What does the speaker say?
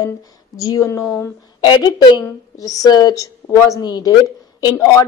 Genome editing research was needed in order.